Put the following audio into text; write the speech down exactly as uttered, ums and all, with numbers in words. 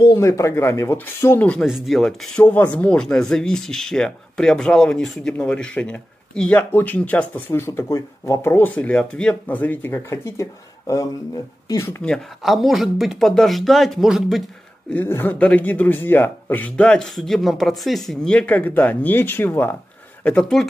Полной программе. Вот все нужно сделать, все возможное, зависящее при обжаловании судебного решения. И я очень часто слышу такой вопрос или ответ, назовите как хотите, эм, пишут мне, а может быть подождать, может быть, дорогие друзья, ждать в судебном процессе некогда, нечего. Это только